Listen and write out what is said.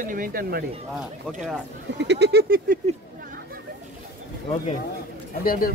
ನೀವು ಮೇಂಟೈನ್ ಮಾಡಿ. Okay. Okay. அப்படியே.